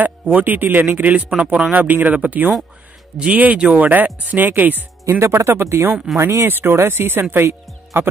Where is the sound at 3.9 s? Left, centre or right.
Right.